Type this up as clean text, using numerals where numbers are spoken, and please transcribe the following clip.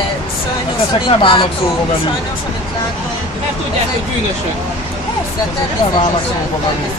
Sajnos, Ezek nem állnak szóba velünk. Sajnos, amit látom. Mert tudják, hogy bűnösök. Persze, Nem állnak szóba velünk.